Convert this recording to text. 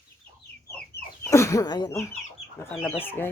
Ayan oh, nakalabas, guys.